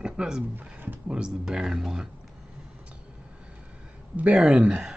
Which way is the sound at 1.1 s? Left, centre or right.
Centre.